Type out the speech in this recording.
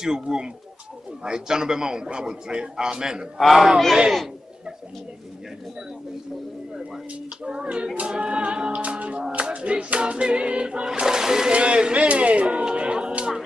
Owuo mu na Agya no bɛma wo nkwa abotire. Amen. Amen. Amen.